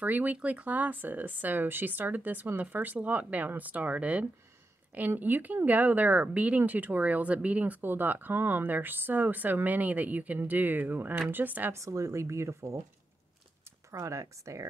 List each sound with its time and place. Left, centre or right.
0.0 s speech: right
5.1 s speech: right
11.7 s speech: right
13.9 s speech: right